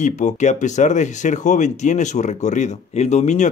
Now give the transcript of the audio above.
Equipo que a pesar de ser joven tiene su recorrido. El dominio.